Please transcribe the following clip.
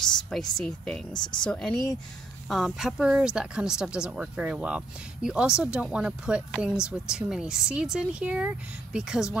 Spicy things. So any peppers, that kind of stuff doesn't work very well. You also don't want to put things with too many seeds in here because